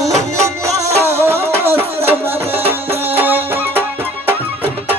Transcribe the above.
مست ملنگ.